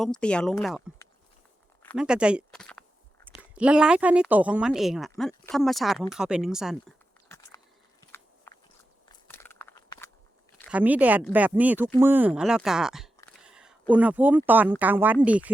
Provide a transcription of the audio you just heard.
ลงเตี้ยลงแล้ว มันก็จะ ละลายภายในโตของมันเองล่ะ มันธรรมชาติของเขาเป็นจั่งซั้น ถ้ามีแดดแบบนี้ทุกมื้อ แล้วก็ อุณหภูมิตอนกลางวันดีขึ้น